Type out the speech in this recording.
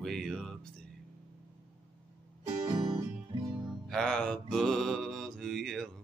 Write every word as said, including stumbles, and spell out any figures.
Way up there, high above the yellow.